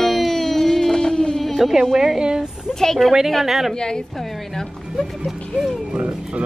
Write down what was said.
Okay, where is... We're waiting on Adam. Yeah, he's coming right now. Look at the cake.